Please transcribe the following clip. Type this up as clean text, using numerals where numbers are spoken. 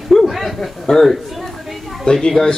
Woo! All right. Thank you guys.